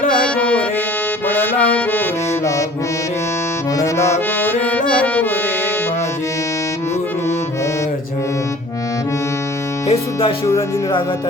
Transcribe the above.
लागो रे, मन लागो रे लागो रे, मन लागो रे लागो रे माझे गुरु भजनी. हे सुद्धा शिवरंजनी रागात.